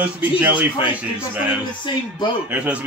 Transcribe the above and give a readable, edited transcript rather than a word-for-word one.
Supposed to be Jesus Christ, dude, that's not even jellyfishes, man. the same boat. They're supposed to be.